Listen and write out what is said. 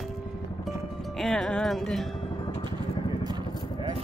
And